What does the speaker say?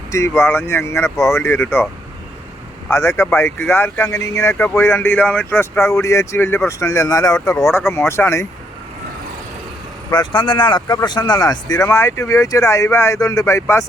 വളഞ്ഞ് എങ്ങനെ പോകേണ്ടി വരും കേട്ടോ. അതൊക്കെ ബൈക്കുകാർക്ക് അങ്ങനെ ഇങ്ങനെയൊക്കെ പോയി 2 കിലോമീറ്റർ എക്സ്ട്രാ കൂടി വെച്ച് വലിയ പ്രശ്നമില്ല. എന്നാലും അവിടുത്തെ റോഡൊക്കെ മോശമാണ്. പ്രശ്നം തന്നെയാണ്, ഒക്കെ പ്രശ്നം തന്നെയാണ്. സ്ഥിരമായിട്ട് ഉപയോഗിച്ചൊരു ഹൈവേ ആയതുകൊണ്ട്, ബൈപ്പാസ്.